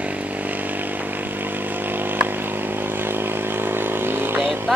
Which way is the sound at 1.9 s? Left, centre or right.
Right.